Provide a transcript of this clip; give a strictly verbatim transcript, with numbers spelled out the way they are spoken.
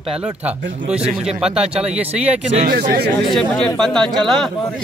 Alert था, तो इससे मुझे पता चला, ये सही है कि नहीं, इससे मुझे पता चला।